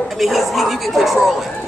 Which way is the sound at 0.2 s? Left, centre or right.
Centre.